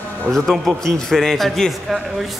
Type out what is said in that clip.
Hoje eu tô um pouquinho diferente aqui. Hoje.